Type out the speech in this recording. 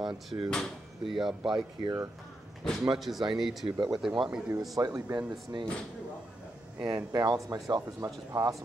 Onto the bike here as much as I need to, but what they want me to do is slightly bend this knee and balance myself as much as possible.